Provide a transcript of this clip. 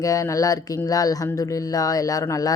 நல்லா இருக்கீங்களா? அல்ஹம்துலில்லாஹ், எல்லாரும் நல்லா.